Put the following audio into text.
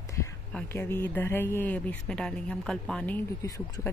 बाकी अभी इधर है ये, अभी इसमें डालेंगे हम कल पानी क्योंकि सूख चुका।